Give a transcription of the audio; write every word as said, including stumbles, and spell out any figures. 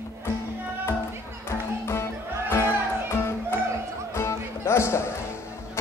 Daar sta je.